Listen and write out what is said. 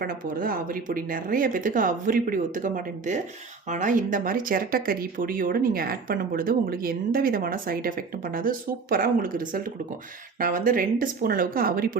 பண்ண போகிறது அவரி பொடி. நிறைய பேத்துக்கு அவரி பொடி ஒத்துக்க மாட்டேங்குது. ஆனால் இந்த மாதிரி சிரட்டைக்கறி பொடியோடு நீங்கள் ஆட் பண்ணும் பொழுது உங்களுக்கு எந்த விதமான சைடு எஃபெக்ட்டும் பண்ணாது. சூப்பராக உங்களுக்கு ரிசல்ட் கொடுக்கும். நான் வந்து 2 ஸ்பூன் அளவுக்கு அவரி பொடி.